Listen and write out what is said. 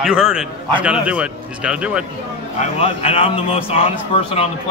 You heard it. He's got to do it. He's got to do it. I was, and I'm the most honest person on the planet.